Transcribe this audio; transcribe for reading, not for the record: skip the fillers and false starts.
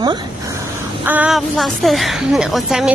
А власне, оце.